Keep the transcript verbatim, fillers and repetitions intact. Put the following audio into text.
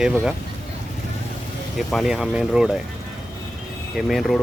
हे बघा, हे पाणी, हा मेन रोड आहे. हे मेन रोड.